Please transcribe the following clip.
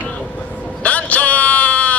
団長。